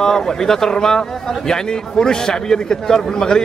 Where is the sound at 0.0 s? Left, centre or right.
Centre.